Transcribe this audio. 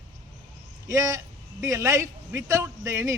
A life without the any.